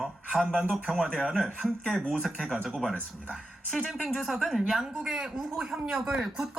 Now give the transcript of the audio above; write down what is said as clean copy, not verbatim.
한반도 평화 대안을 함께 모색해 가자고 말했습니다. 시진핑 주석은 양국의 우호 협력을 굳건